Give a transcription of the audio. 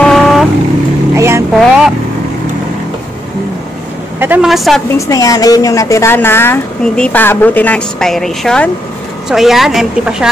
Ayan po. Ito mga soft drinks na yan, ayan yung natira na hindi pa abutin ng expiration. So, ayan, empty pa siya.